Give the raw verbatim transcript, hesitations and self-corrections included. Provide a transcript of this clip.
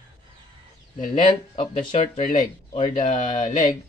The length of the shorter leg or the leg.